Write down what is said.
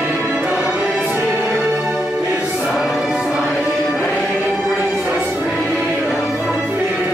Kingdom is here. His Son's mighty reign brings us freedom from fear.